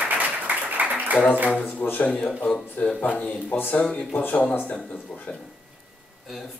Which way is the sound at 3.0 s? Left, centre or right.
Left.